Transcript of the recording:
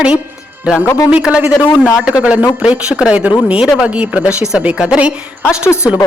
ರಂಗಭೂಮಿ ಕಲಾವಿದರು ನಾಟಕಗಳನ್ನು ಪ್ರೇಕ್ಷಕರ ಎದುರು ನೇರವಾಗಿ ಪ್ರದರ್ಶಿಸಬೇಕಾದರೆ ಅಷ್ಟು ಸುಲಭ.